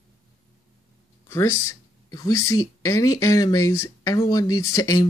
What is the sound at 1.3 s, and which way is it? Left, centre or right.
Speech, centre.